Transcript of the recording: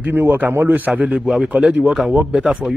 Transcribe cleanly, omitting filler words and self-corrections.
Give me work, I'm always available. I will collect the work and work better for you.